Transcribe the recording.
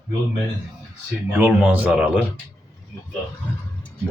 Yol manzaralı. Mutlak.